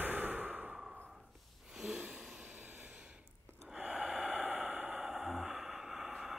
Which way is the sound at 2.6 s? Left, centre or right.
Right.